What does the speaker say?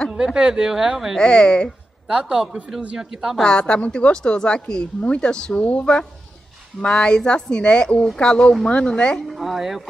Não vê, perdeu, realmente. É. Tá top, o friozinho aqui tá massa. Tá muito gostoso aqui. Muita chuva, mas assim, né? O calor humano, né? Ah, é.